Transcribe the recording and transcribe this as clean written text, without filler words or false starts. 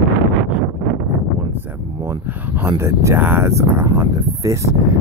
171 Honda Jazz or Honda Fit.